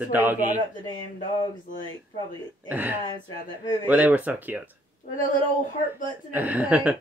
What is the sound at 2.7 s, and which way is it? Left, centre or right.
Speech, centre.